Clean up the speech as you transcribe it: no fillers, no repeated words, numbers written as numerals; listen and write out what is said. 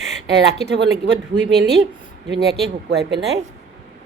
ৰাখি থ'ব লাগিব, ধুই মেলি ধুনীয়াকৈ শুকুৱাই পেলাই।